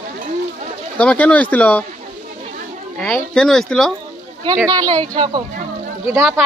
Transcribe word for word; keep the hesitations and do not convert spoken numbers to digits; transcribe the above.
ତମେ କେନୁ ଆସିଥିଲ? କେନୁ ଆସିଥିଲ? ଗିଧା।